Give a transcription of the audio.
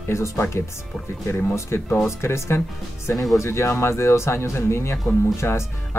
esos paquetes, porque queremos que todos crezcan. Este negocio lleva más de 2 años en línea con muchas